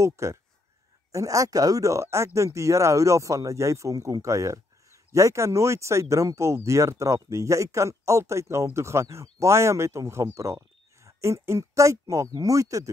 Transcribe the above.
Volker. En ek dink die Here hou daarvan dat jy vir hom kom kuier. Jy kan nooit sy drempel deurtrap nie. Jy kan altyd na hom toe gaan, baie met hom gaan praat. En tyd maak, moeite doen.